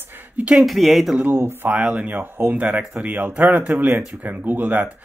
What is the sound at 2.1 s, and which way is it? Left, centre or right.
Speech, right.